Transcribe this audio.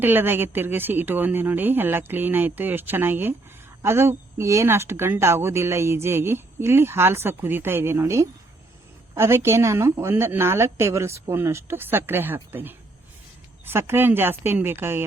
ಇಲ್ಲದಾಗೆ ತಿರುಗಿಸಿ ಇಟ್ಕೊಂಡೆ ನೋಡಿ, ಎಲ್ಲ ಕ್ಲೀನ್ ಆಯಿತು ಎಷ್ಟು ಚೆನ್ನಾಗಿ. ಅದು ಏನು ಅಷ್ಟು ಗಂಟು ಆಗೋದಿಲ್ಲ ಈಸಿಯಾಗಿ. ಇಲ್ಲಿ ಹಾಲು ಸಹ ಕುದೀತಾ ಇದೆ ನೋಡಿ. ಅದಕ್ಕೆ ನಾನು ಒಂದು 4 ಟೇಬಲ್ ಸ್ಪೂನಷ್ಟು ಸಕ್ಕರೆ ಹಾಕ್ತೇನೆ. ಸಕ್ಕರೆ ಏನು ಜಾಸ್ತಿ ಏನು ಬೇಕಾಗಿಲ್ಲ.